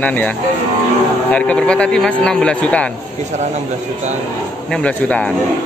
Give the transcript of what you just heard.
Ya. Harga berapa tadi Mas? 16 jutaan. Kisaran 16 jutaan. 16 jutaan.